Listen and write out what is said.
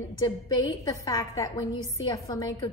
Debate the fact that when you see a flamenco